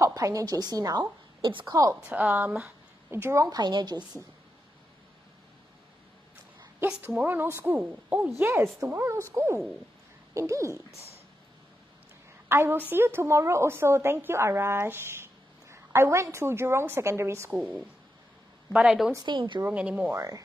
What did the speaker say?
Called Pioneer JC now. It's called Jurong Pioneer JC. Yes, tomorrow no school. Oh yes, tomorrow no school. Indeed. I will see you tomorrow also. Thank you, Arash. I went to Jurong Secondary School, but I don't stay in Jurong anymore.